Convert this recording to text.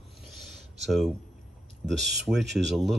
So the switch is a little